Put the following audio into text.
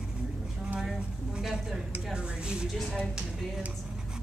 All right, we got a review, we just opened the bids.